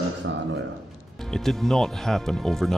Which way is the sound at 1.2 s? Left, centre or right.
Centre.